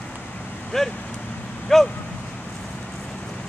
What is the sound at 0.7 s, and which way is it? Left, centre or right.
Speech, centre.